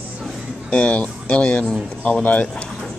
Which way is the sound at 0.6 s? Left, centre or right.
Left.